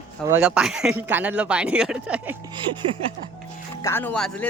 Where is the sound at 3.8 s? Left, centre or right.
Centre.